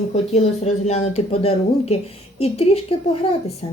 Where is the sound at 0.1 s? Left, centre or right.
Left.